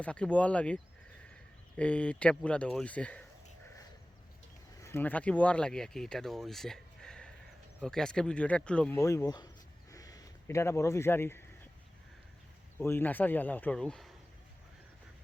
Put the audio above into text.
ফাঁকি বোয়ার লাগে এই ট্যাপগুলা দেওয়া হয়েছে, মানে ফাঁকি বোয়ার লাগে আর কি এটা দেওয়া হয়েছে। ওকে, আজকে ভিডিওটা একটু লম্বা হইব। এটা একটা বড় ফিশারি, ওই নার্সারি আলা হলরু।